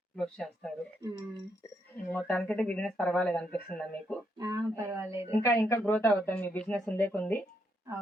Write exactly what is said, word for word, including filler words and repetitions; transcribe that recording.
Close చేస్తారు. ఉమ్. మొత్తానికైతే business పర్వాలేదు అనిపిస్తుందా మీకు? ఆ, పర్వాలేదు. ఇంకా ఇంకా గ్రోత్ అవుతుంది మీ బిజినెస్ ఉండే కొంది.